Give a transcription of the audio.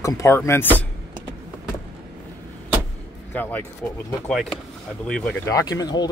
Compartments. Got like what would look like, I believe, like a document holder.